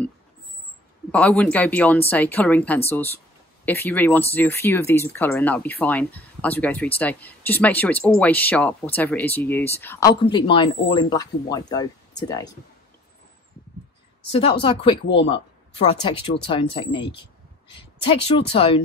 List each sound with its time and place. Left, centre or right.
1.1 s speech: centre
14.3 s speech: centre